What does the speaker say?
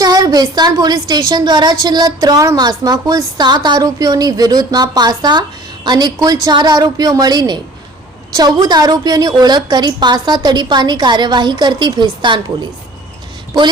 શહેર Bhestan police station દ્વારા છેલ્લા 3 માસમાં કુલ સાત આરોપીઓની વિરુદ્ધમાં પાસા અને કુલ ચાર આરોપીઓ મળીને 14 આરોપીઓની ઓળખ કરી પાસા તડીપારની કાર્યવાહી કરતી ભેસ્તાન પોલીસ.